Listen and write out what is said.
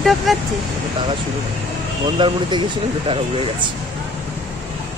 ঠকাচ্ছিস? টাকা ছিল না, মন্দারমণিতে গেছিলাম তো টাকা উড়ে গেছে।